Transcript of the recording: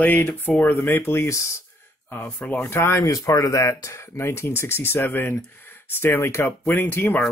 Played for the Maple Leafs for a long time. He was part of that 1967 Stanley Cup winning team, our